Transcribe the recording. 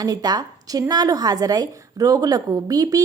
అనిత, చిన్నాలు హాజరై రోగులకు బీపీ.